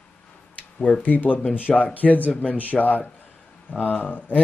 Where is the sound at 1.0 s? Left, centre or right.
Left.